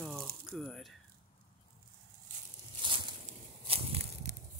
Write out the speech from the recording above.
Oh, good.